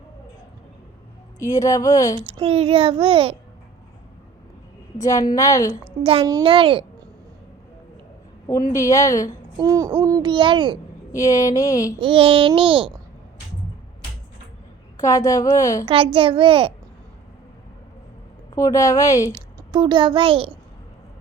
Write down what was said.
இரவு. இரவு. ஜன்னல். ஜன்னல். உண்டியல். உண்டியல். ஏணி. ஏணி. கதவு. கதவு. புடவை. புடவை.